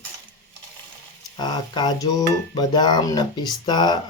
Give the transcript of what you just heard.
આ કાજુ, બદામ ને પિસ્તા.